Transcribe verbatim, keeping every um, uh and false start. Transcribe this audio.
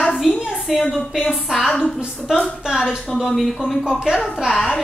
Vinha sendo pensado pros, tanto na área de condomínio como em qualquer outra área.